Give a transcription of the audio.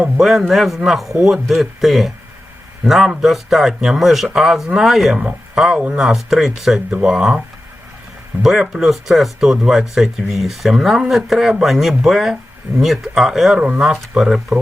Б не знаходити. Нам достатньо, ми ж А знаємо, А у нас 32, Б плюс С 128. Нам не треба ні Б, ні АР у нас, перепрошую.